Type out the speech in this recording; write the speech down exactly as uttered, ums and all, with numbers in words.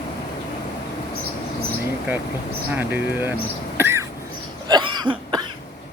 ตรงนี้ก็ครบห้าเดือน